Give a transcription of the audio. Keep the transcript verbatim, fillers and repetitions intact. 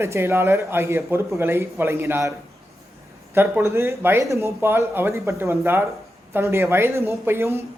செயலாளர் ஆகிய பொறுப்புகளை வழங்கினார். தற்பொழுது வயது மூப்பால் அவதிப்பட்டு வந்தார். தன்னுடைய வயது மூப்பையும்.